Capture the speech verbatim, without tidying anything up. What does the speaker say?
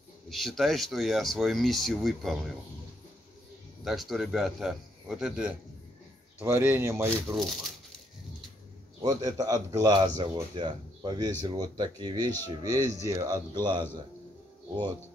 Считай, что я свою миссию выполнил. Так что, ребята, вот это творение моих рук. Вот это от глаза, вот я повесил вот такие вещи везде от глаза. Вот.